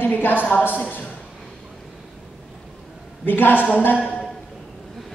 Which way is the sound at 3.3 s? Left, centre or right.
Left.